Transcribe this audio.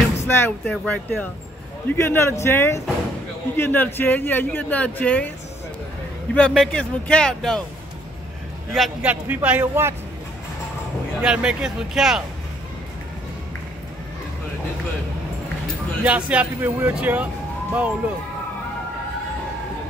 Slide with that right there. You get another chance. You get another chance. Yeah, you get another chance. You better make this one count though. You got the people out here watching you. You gotta make this one count. Y'all see how people in wheelchair? Bo, look.